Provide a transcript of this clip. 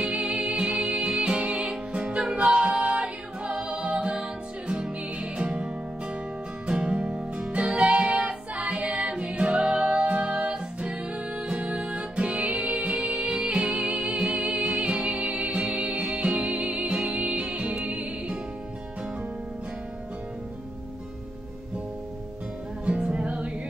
The more you hold on to me, the less I am yours to keep. I tell you.